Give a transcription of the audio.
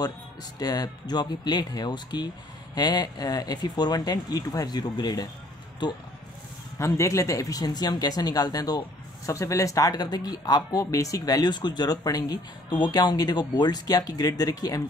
और जो आपकी प्लेट है उसकी है Fe4110 E250 grade है। तो हम देख लेते हैं एफिशिएंसी हम कैसे निकालते हैं। तो सबसे पहले स्टार्ट करते हैं कि आपको बेसिक वैल्यूज़ कुछ ज़रूरत पड़ेंगी, तो वो क्या होंगी। देखो बोल्ट्स की आपकी ग्रेड दे रखी है।